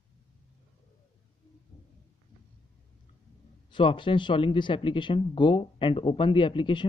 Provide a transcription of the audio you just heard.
So after installing this application, go and open the application.